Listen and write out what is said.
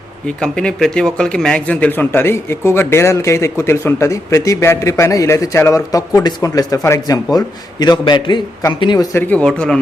ఈ కంపెనీ ప్రతి ఒక్కరికి మ్యాక్సిమం తెలిసి ఉంటుంది. ఎక్కువగా డీలర్లకి అయితే ఎక్కువ తెలిసి ఉంటుంది. ప్రతి బ్యాటరీ పైన వీళ్ళైతే చాలా వరకు తక్కువ డిస్కౌంట్లు ఇస్తారు. ఫర్ ఎగ్జాంపుల్, ఇది ఒక బ్యాటరీ, కంపెనీ వచ్చేసరికి ఓటోలో.